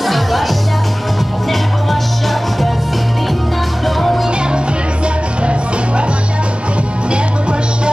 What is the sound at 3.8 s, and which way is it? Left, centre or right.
Music, centre.